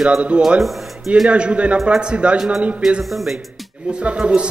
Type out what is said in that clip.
Tirada do óleo, e ele ajuda aí na praticidade e na limpeza também. Vou mostrar para vocês.